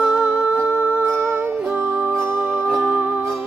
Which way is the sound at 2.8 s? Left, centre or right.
Right.